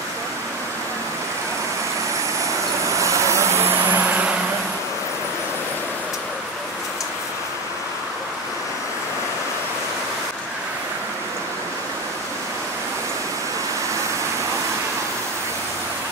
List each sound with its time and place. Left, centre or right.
3.0 s vehicle: right
4.0 s vehicle: centre